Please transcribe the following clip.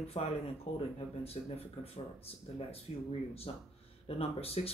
Filing and coding have been significant for the last few readings now. The number 6.